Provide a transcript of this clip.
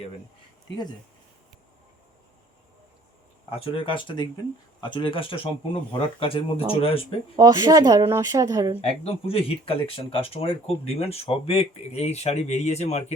যাবেন, ঠিক আছে? আঁচলের কাজটা দেখবেন, আঁচলের কাজটা সম্পূর্ণ ভরাট কাজের মধ্যে চলে আসবে। অসাধারণ, অসাধারণ। একদম পুজো হিট কালেকশন, কাস্টমারের খুব ডিমান্ড, সবে এই শাড়ি বেরিয়েছে মার্কেট।